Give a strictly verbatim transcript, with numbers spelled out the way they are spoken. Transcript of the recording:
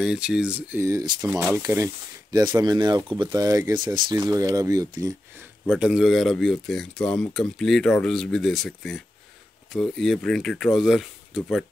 ये चीज़ इस्तेमाल करें। जैसा मैंने आपको बताया कि एसेसरीज़ वगैरह भी होती हैं, बटन्स वगैरह भी होते हैं, तो हम कंप्लीट ऑर्डर्स भी दे सकते हैं। तो ये प्रिंटेड ट्राउज़र, दुपट्टा।